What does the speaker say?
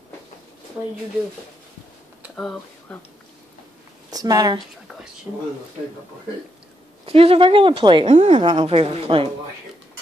What did you do? Oh, okay, well. What's the matter? That's my question. Use a regular plate. I don't know paper plate.